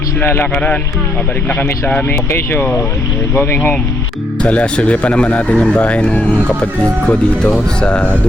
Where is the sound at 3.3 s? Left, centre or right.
Left.